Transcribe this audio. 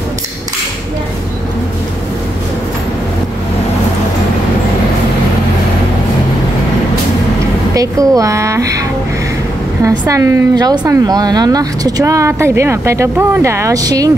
Bé cô à xanh rau xanh mỏ nó cho tay bé mà bay đâu bốn đã xin.